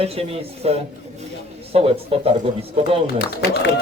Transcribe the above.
Trzecie miejsce Sołectwo Targowisko Dolne.